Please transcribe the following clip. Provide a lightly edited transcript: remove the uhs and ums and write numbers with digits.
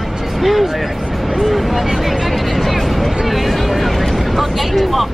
Oh, gate to walk.